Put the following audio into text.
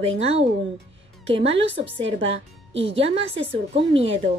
Aún. Kemal los observa y llama a Cesur con miedo.